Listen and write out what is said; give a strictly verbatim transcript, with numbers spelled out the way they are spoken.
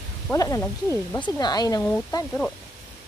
Wala na lagi. Basig na ay nangutan pero.